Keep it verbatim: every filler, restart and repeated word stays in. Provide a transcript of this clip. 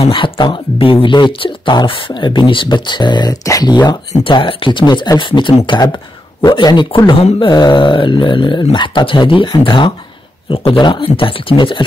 محطة بولاية طارف بنسبة التحلية نتاع ثلاثمئة ألف متر مكعب، ويعني كلهم المحطات هذه عندها القدرة نتاع ثلاثمئة ألف.